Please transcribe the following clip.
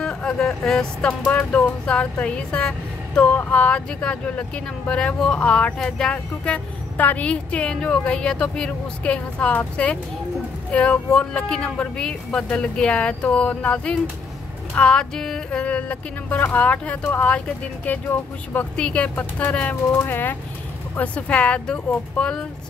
सितंबर 2023 है, तो आज का जो लकी नंबर है वो 8 है। क्योंकि तारीख चेंज हो गई है तो फिर उसके हिसाब से वो लकी नंबर भी बदल गया है। तो नाज़रीन, आज लकी नंबर 8 है, तो आज के दिन के जो खुशबख्ती के पत्थर हैं वो हैं सफ़ेद ओपल।